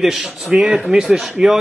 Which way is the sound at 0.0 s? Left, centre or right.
Centre.